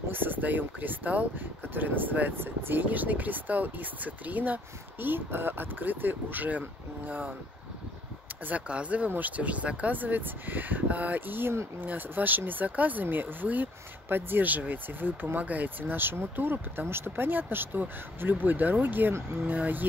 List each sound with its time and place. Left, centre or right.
0.1 s speech: right
5.0 s speech: right
8.5 s speech: right